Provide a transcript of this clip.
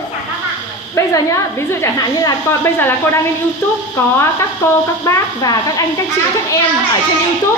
Bây giờ nhá, ví dụ chẳng hạn như là bây giờ là cô đang lên YouTube, có các cô, các bác và các anh, các chị, các em ở trên YouTube.